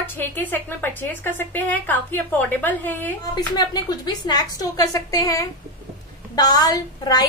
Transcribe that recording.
6 के सेट में परचेज कर सकते हैं, काफी अफोर्डेबल है ये। आप इसमें अपने कुछ भी स्नैक्स स्टोर कर सकते हैं, दाल, राइस।